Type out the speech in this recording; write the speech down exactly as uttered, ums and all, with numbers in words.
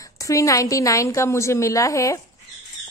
Three ninety nine का मुझे मिला है।